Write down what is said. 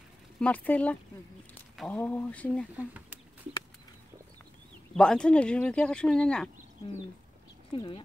Marcela. Oh, xini ña ka. Va'a ntsi na yuvi kia xini ña. Xinu ña.